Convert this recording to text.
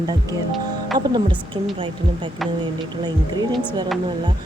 ഉണ്ടാക്കിയാലോ? അപ്പം നമ്മുടെ സ്കിൻ ബ്രൈറ്റനിങ് പാക്കിന് വേണ്ടിയിട്ടുള്ള ഇൻഗ്രീഡിയൻസ് വേറെ ഒന്നുമല്ല.